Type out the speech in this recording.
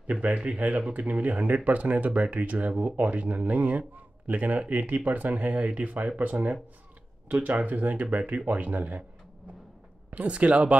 कि battery health आपको कितनी मिली। 100% है तो बैटरी जो है वो ओरिजिनल नहीं है, लेकिन अगर 80% है या 85% है तो चांसेस हैं कि बैटरी ओरिजिनल है। इसके अलावा।